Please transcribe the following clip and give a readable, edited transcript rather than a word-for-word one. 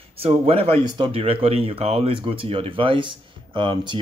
So whenever you stop the recording, you can always go to your device, to